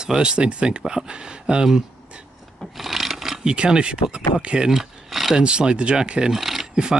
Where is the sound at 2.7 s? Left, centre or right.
Centre.